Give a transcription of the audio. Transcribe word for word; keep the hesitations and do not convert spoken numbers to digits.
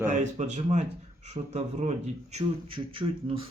Пытаюсь поджимать, что-то вроде чуть-чуть, но.